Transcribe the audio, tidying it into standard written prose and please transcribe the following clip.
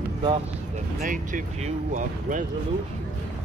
Thus the native hue of resolution.